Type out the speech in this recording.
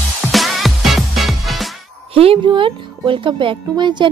Hey everyone, welcome back to my channel.